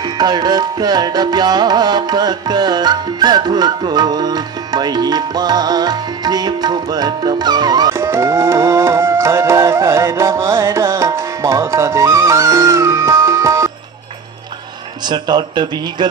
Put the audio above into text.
कण कण व्यापक प्रभुको महिमा त्रिभुवनमा। ॐ हर हर हर महादेव। जटाटवी।